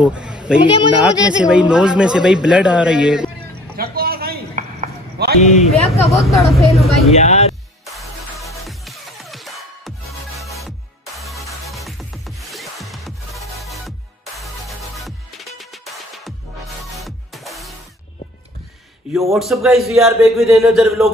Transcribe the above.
भाई नाक में से भाई नोज में से भाई ब्लड आ रही है। मैं आपका बहुत बड़ा फैन हूँ भाई यार। Yo what's up guys, we are back with another vlog.